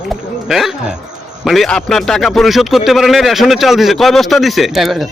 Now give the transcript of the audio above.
হ্যাঁ, মানে আপনার টাকা পরিশোধ করতে পারেন, রেশনের চাল দিছে। কয় বস্তা দিছে? ড্রাইভার।